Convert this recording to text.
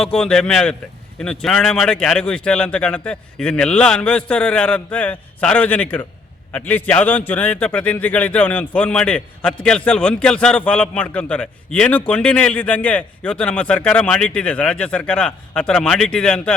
ಒಂದು ಹೆಮ್ಮೆ ಆಗುತ್ತೆ. ಇನ್ನು ಚುನಾವಣೆ ಮಾಡೋಕ್ಕೆ ಯಾರಿಗೂ ಇಷ್ಟ ಇಲ್ಲ ಅಂತ ಕಾಣುತ್ತೆ. ಇದನ್ನೆಲ್ಲ ಅನುಭವಿಸ್ತಾ ಇರೋರು ಯಾರಂತೆ? ಸಾರ್ವಜನಿಕರು. ಅಟ್ಲೀಸ್ಟ್ ಯಾವುದೋ ಒಂದು ಚುನಾಯಿತ ಪ್ರತಿನಿಧಿಗಳಿದ್ದರೆ ಅವನಿಗೆ ಒಂದು ಫೋನ್ ಮಾಡಿ 10 ಕೆಲಸದಲ್ಲಿ ಒಂದು ಕೆಲಸ ಫಾಲೋಅಪ್ ಮಾಡ್ಕೊತಾರೆ. ಏನು ಕೊಂಡಿನೇ ಇಲ್ದಿದ್ದಂಗೆ ಇವತ್ತು ನಮ್ಮ ಸರ್ಕಾರ ಮಾಡಿಟ್ಟಿದೆ, ರಾಜ್ಯ ಸರ್ಕಾರ ಆ ಥರ ಮಾಡಿಟ್ಟಿದೆ ಅಂತ.